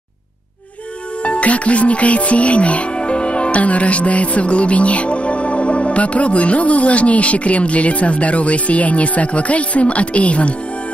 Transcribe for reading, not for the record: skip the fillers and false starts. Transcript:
Как возникает сияние? Оно рождается в глубине. Попробуй новый увлажняющий крем для лица «Здоровое сияние» с аквакальцием от Avon.